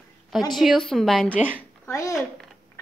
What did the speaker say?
Açıyorsun bence. Hayır.